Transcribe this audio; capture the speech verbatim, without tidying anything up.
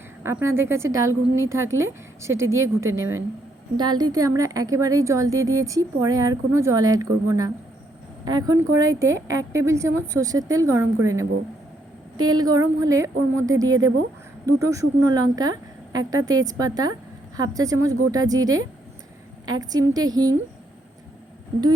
আপনাদের কাছে ডাল ঘুটনি থাকলে সেটি দিয়ে ঘুটে নেবেন। ডালটিতে আমরা একেবারেই জল দিয়ে দিয়েছি, পরে আর কোনো জল অ্যাড করব না। এখন কড়াইতে এক টেবিল চামচ সর্ষের তেল গরম করে নেব। তেল গরম হলে ওর মধ্যে দিয়ে দেব দুটো শুকনো লঙ্কা, একটা তেজপাতা, হাফ চা চামচ গোটা জিরে, এক চিমটে হিং, দুই।